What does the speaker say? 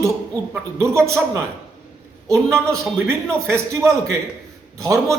দুর্গোৎসব নয়, অন্যান্য বিভিন্ন ফেস্টিভ্যালকে ধর্ম।